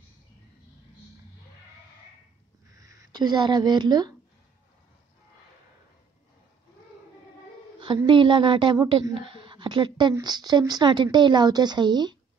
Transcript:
చూసారా వేర్లు అన్నీ ఇలా నాటాము. 10 అట్లా 10 స్టెమ్స్ నాటింటే ఇలా వచ్చేసాయి.